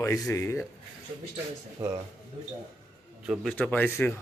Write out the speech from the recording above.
পাইছি। 24টা পাইছি। হ্যাঁ, 24টা পাইছি।